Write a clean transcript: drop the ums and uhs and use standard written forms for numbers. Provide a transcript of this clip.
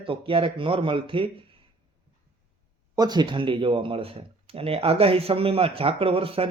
તો ક્યારેક નોર્મલથી ઓછી ઠંડી જોવા મળશે. અને આગાહી સમયમાં ઝાકળ વર્ષાની.